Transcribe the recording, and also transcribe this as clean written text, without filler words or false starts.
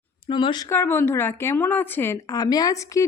নমস্কার বন্ধুরা, কেমন আছেন? আমি আজকে